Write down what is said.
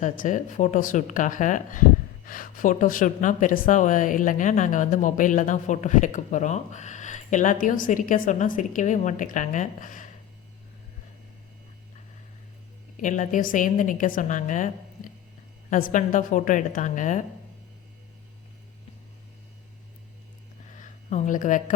ஆச்சு photo ஷூட்காக. Photo ஷூட்னால் பெருசாக இல்லைங்க, நாங்கள் வந்து மொபைலில் தான் ஃபோட்டோ எடுக்க போகிறோம். எல்லாத்தையும் சிரிக்க சொன்னால் சிரிக்கவே மாட்டேங்கிறாங்க. எல்லாத்தையும் சேர்ந்து நிற்க சொன்னாங்க. ஹஸ்பண்ட் தான் ஃபோட்டோ எடுத்தாங்க. அவங்களுக்கு வெக்க.